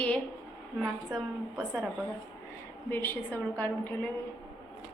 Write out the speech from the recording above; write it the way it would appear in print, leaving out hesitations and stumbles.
मागचा पसारा बघा, बेडशीट सगळं काढून ठेवलेलं आहे.